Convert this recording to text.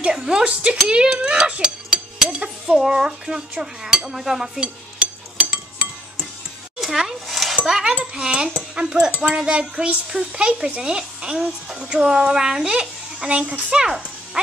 Get more sticky and mash it with the fork, not your hand. Oh my god, my feet. Meantime, butter the pan and put one of the greaseproof papers in it and draw around it and then cut it out.